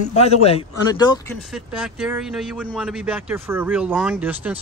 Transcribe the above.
By the way, an adult can fit back there. You know, you wouldn't want to be back there for a real long distance.